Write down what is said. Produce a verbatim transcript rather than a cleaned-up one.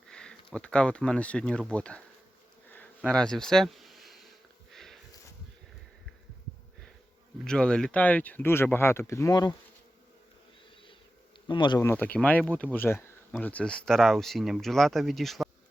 От така от в мене сьогодні робота. Наразі все. Бджоли літають, дуже багато підмору. Ну, може, воно так і має бути, бо вже, може, це стара осіння бджола та відійшла.